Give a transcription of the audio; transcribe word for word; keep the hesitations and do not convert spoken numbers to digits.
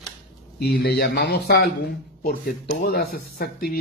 Y le llamamos álbum porque todas esas actividades